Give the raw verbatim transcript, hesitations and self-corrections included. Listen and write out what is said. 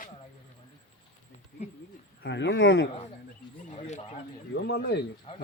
ഇവൻ വന്നു കഴിഞ്ഞു.